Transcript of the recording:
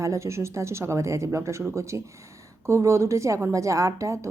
ভালো আছো, সুস্থ আছো। সকাল থেকে আজকে ব্লগটা শুরু করছি। খুব রোদ উঠেছে, এখন বাজে 8টা। তো।